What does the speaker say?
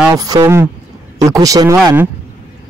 Now from equation 1.